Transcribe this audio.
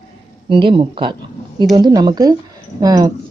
இங்கே முக்கால். இது வந்து நமக்கு.